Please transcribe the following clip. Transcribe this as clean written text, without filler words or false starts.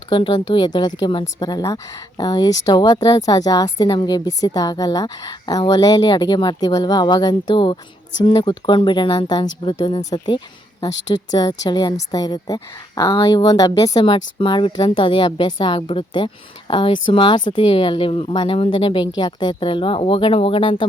ಕುತ್ಕೊಂಡ್ರಂತೂ ಎದ್ದೇಳೋದಕ್ಕೆ ಮನ್ಸು ಬರಲ್ಲ. ಈ ಸ್ಟವ್ ಹತ್ರ ಸಹ ಜಾಸ್ತಿ ನಮಗೆ ಬಿಸಿ ತಾಗಲ್ಲ. ಒಲೆಯಲ್ಲಿ ಅಡುಗೆ ಮಾಡ್ತೀವಲ್ವ, ಅವಾಗಂತೂ ಸುಮ್ಮನೆ ಕುತ್ಕೊಂಡು ಬಿಡೋಣ ಅಂತ ಅನಿಸ್ಬಿಡುತ್ತೆ ಒಂದೊಂದು ಸತಿ. ಅಷ್ಟು ಚಳಿ ಅನ್ನಿಸ್ತಾ ಇರುತ್ತೆ. ಒಂದು ಅಭ್ಯಾಸ ಮಾಡಿಬಿಟ್ರಂತೂ ಅದೇ ಅಭ್ಯಾಸ ಆಗಿಬಿಡುತ್ತೆ. ಸುಮಾರು ಸತಿ ಅಲ್ಲಿ ಮನೆ ಮುಂದೆಯೇ ಬೆಂಕಿ ಹಾಕ್ತಾ ಇರ್ತಾರಲ್ವ, ಹೋಗೋಣ ಹೋಗೋಣ ಅಂತ.